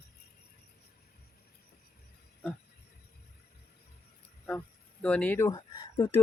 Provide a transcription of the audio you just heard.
เอาตัวนี้ดู ดูตัว